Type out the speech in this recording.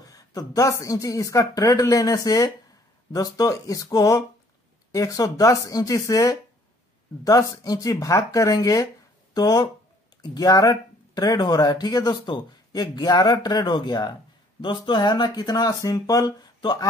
तो 10 इंची इसका ट्रेड लेने से दोस्तों इसको 110 इंची से 10 इंची भाग करेंगे तो 11 ट्रेड हो रहा है। ठीक है दोस्तों, ये 11 ट्रेड हो गया दोस्तों, है ना कितना सिंपल। तो।